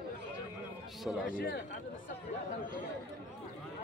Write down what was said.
الصلاة على النبي.